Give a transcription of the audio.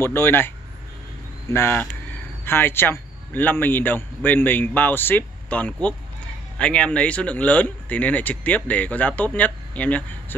Một đôi này là 250.000 đồng, bên mình bao ship toàn quốc. Anh em lấy số lượng lớn thì liên hệ trực tiếp để có giá tốt nhất anh em nhé. Số